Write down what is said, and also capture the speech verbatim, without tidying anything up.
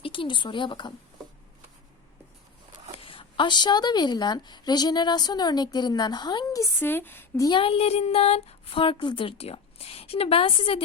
İkinci soruya bakalım. Aşağıda verilen rejenerasyon örneklerinden hangisi diğerlerinden farklıdır diyor. Şimdi ben size